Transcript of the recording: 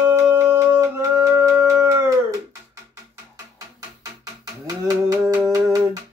And